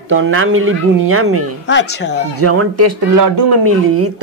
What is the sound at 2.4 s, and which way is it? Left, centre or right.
Speech, right.